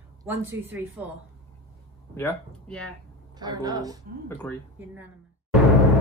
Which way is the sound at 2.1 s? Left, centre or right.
Centre.